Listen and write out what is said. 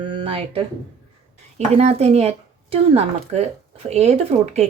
നന്നായിട്ട് ഇതിനകത്ത് ഇനി ഏറ്റവും നമുക്ക് ഏത് ഫ്രൂട്ട് കേക്ക്.